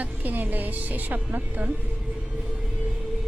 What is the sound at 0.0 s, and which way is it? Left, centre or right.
A woman's voice, right.